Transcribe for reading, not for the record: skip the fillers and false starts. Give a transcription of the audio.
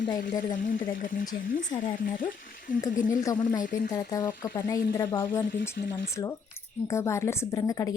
బయలుదేరదాము ఇంటి దగ్గర నుంచి అని. సరే అన్నారు. ఇంకా గిన్నెలు తోమడం అయిపోయిన తర్వాత ఒక్క పని అయిందిరా బాబు అనిపించింది మనసులో. ఇంకా బార్లర్ శుభ్రంగా కడిగి.